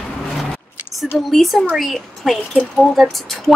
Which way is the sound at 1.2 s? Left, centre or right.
Centre.